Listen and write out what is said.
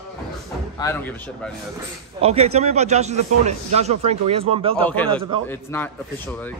I don't give a shit about any of that stuff. Okay, tell me about Josh's opponent, Joshua Franco. He has one belt. The opponent has a belt. It's not official.